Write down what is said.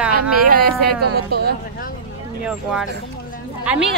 Amiga de ser como todas. Dios guarde. Amiga.